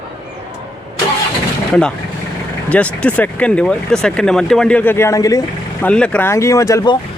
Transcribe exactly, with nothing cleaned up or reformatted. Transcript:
കണ്ട, just second, ഒറ്റ second. മറ്റ് വണ്ടികൾക്കൊക്കെ ആണെങ്കിൽ നല്ല ക്രാങ്ക് ചെയ്യുമ്പോൾ ചിലപ്പോൾ.